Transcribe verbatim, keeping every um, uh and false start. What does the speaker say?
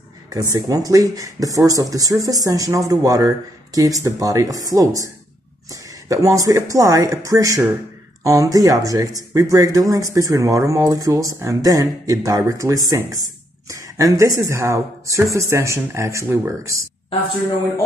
Consequently, the force of the surface tension of the water keeps the body afloat. But once we apply a pressure on the object, we break the links between water molecules and then it directly sinks. And this is how surface tension actually works. After knowing